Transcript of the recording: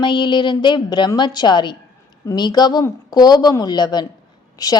இளமையிலிருந்தே பிரம்மச்சாரி. மிகவும் கோபமுள்ளவன்.